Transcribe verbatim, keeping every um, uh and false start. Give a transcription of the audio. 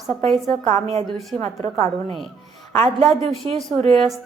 साफसफाईचं काम या दिवशी मात्र काढू नये. आदल्या दिवशी सूर्यास्त.